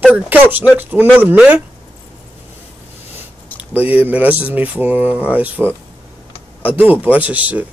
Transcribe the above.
Fucking couch next to another man. But yeah, man, that's just me fooling around high as fuck. I do a bunch of shit.